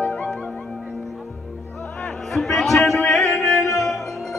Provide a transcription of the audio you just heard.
Su बेचैन।